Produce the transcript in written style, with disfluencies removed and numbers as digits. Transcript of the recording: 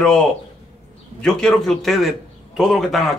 Pero yo quiero que ustedes, todos los que están aquí,